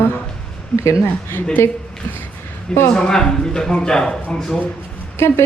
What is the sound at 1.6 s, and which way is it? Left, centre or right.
Speech, left.